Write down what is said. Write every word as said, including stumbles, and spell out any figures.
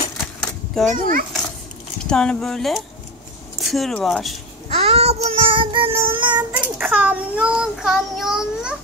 Gördün mü? Bir tane böyle tır var. Aa, bunun adını, onun adı kamyon, kamyonlu.